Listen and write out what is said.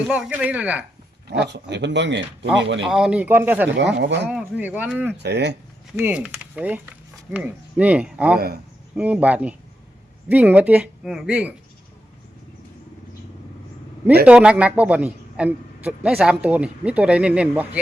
ลอกจังได๋ล่ะ เอาให้เพิ่นเบิ่งนี่ ตัวนี้บ่นี่ เอานี่ก่อนก็ซั่น เอาเบิ่ง เอาเบิ่ง เอานี่ก่อน ใส่ นี่ ใส่ นี่ นี่ เอา เออ บาดนี่ วิ่งว่าติ วิ่ง มีตัวหนักๆ บ่บัดนี้ อันในสามตัวนี่ มีตัวใดเน้นๆ บ่